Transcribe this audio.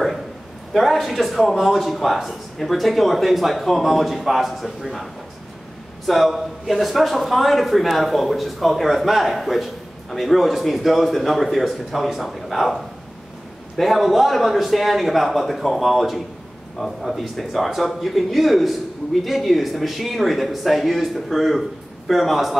They're actually just cohomology classes, in particular things like cohomology classes of three manifolds. So in the special kind of three manifold, which is called arithmetic, which I mean really just means those that number theorists can tell you something about, they have a lot of understanding about what the cohomology of these things are. So you can use, we did use the machinery that was, say, used to prove Fermat's